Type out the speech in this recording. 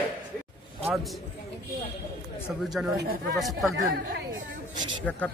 आज 26 जानेवारी प्रजासत्ताक दिन.